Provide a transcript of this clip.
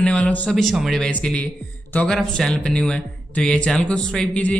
करने वाला हूँ सभी Xiaomi device के लिए। तो अगर आप चैनल पर न्यू हैं तो ये चैनल को सब्सक्राइब कीजिए।